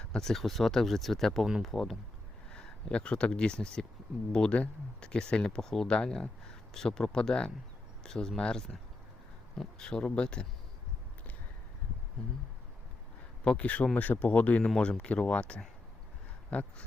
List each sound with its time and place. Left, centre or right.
0.2 s speech: centre
2.5 s speech: centre
13.4 s a man's voice: left